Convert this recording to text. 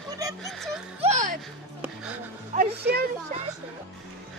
Would have been so good. I share.